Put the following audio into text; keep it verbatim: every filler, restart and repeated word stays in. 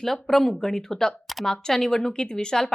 प्रमुख गणित होतं. मागच्या निवडणुकीत विशाल.